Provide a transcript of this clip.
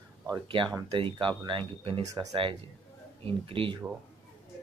और क्या हम तरीका अपनाएं कि पेनिस का साइज इंक्रीज हो।